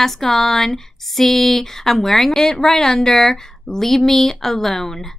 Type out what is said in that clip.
Mask on. See, I'm wearing it right under. Leave me alone.